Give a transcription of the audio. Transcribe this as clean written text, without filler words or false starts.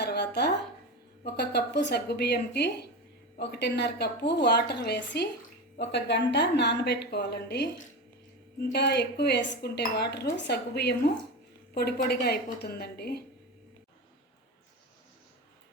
తర్వాత ఒక cup సగ్గుబియ్యంకి 1.5 cup water వేసి ఒక గంట నానబెట్టుకోవాలండి. ఇంకా ఎక్కువ వేసుకుంటే వాటరు సగ్గుబియ్యము పొడి పొడిగా అయిపోతుందండి.